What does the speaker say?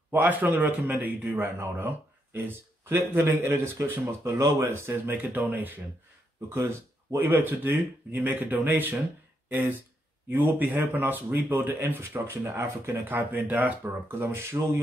What I strongly recommend that you do right now though is click the link in the description box below where it says make a donation, because what you're able to do when you make a donation is you will be helping us rebuild the infrastructure in the African and Caribbean diaspora, because I'm sure you